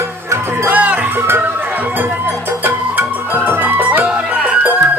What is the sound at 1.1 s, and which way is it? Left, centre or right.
Music, right.